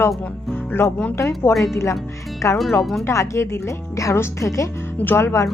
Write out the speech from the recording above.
লবণটা আমি পরে দিলাম, কারণ লবণটা আগে দিলে ঢ্যাঁড়স থেকে জল বার।